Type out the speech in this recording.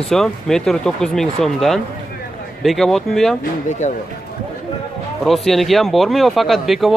So'm, metr 9000 so'mdan. Bekobodmi bu ham? Bekobod. Rossiyaniki ham bormi yo faqat Bekobod?